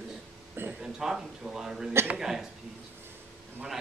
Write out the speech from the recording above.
I've been talking to a lot of really big ISPs, and when I